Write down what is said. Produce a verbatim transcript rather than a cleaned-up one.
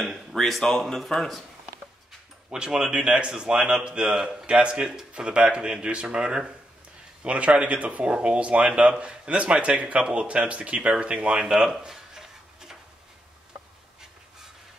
And reinstall it into the furnace. What you want to do next is line up the gasket for the back of the inducer motor. You want to try to get the four holes lined up, and this might take a couple attempts to keep everything lined up.